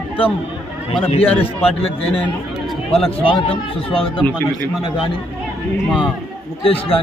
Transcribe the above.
మొత్తం మన బీఆర్ఎస్ పార్టీలకు జాయిన్ అయ్యారు. వాళ్ళకి స్వాగతం, సుస్వాగతం. మా నరసింహన్న కానీ, మా ముఖేష్ కానీ.